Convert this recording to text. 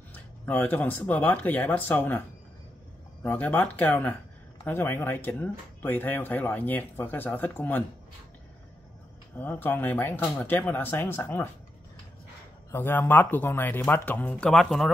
Rồi cái phần super bass, cái dải bass sâu nè, rồi cái bass cao nè. Đó, các bạn có thể chỉnh tùy theo thể loại nhạc và cái sở thích của mình. Đó, con này bản thân là treble nó đã sáng sẵn rồi. Rồi cái âm bass của con này thì bass cộng cái bass của nó.